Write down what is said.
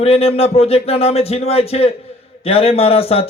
યુરેનિયમના પ્રોજેક્ટના નામે છીનવાય છે. ત્યારે મારા સાથે.